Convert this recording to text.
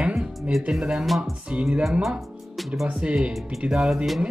දැන් මෙතෙන්ට දැම්මා සීනි දැම්මා. ඊට පස්සේ පිටි දාලා තියෙන්නේ.